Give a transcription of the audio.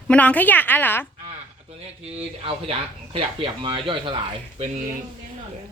มันหนองขยะอะเหรอ ตัวนี้คือเอาขยะเปียกมาย่อยสลายเป็น